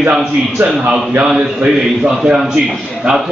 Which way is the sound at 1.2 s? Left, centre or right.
Centre.